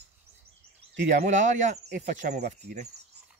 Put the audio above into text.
Tiriamo l'aria e facciamo partire.